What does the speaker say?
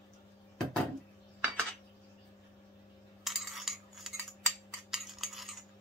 (no speech)